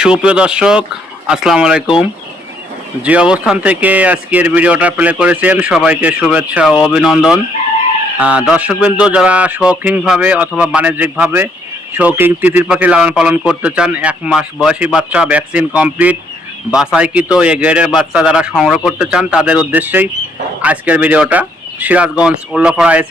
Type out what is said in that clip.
সুপ্রিয় দর্শক, আসসালামু আলাইকুম। যে অবস্থান থেকে আজকের ভিডিওটা প্লে করেছেন সবাইকে শুভেচ্ছা ও অভিনন্দন। দর্শকবৃন্দ, যারা শৌখিনভাবে অথবা বাণিজ্যিকভাবে শৌখিন তিতির পাখি লালন পালন করতে চান, 1 মাস বয়সী বাচ্চা, ভ্যাকসিন কমপ্লিট, বাছাইকৃত এ গ্রেডের বাচ্চা যারা সংগ্রহ করতে চান তাদের উদ্দেশ্যেই আজকের ভিডিওটা। সিরাজগঞ্জ উল্লাপাড়া।